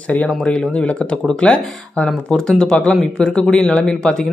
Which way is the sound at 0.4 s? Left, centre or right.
Centre.